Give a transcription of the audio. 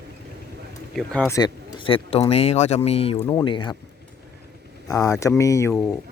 เกี่ยวข้าวเสร็จตรงนี้ก็จะมีอยู่นู่นนี่ครับ จะมีอยู่